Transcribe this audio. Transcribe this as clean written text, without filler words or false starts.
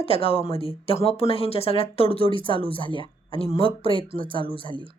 त्या गावामध्ये, तेव्हा पुन्हा ह्यांच्या सगळ्या तडजोडी चालू झाल्या आणि मग प्रयत्न चालू झाले.